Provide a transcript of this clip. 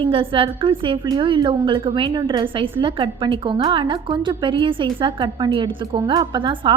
நீங்கள் சர்க்கிள் ஷேப்லேயோ இல்லை உங்களுக்கு வேணுன்ற சைஸில் கட் பண்ணிக்கோங்க. ஆனால் கொஞ்சம் பெரிய சைஸாக கட் பண்ணி எடுத்துக்கோங்க. அப்போ தான்.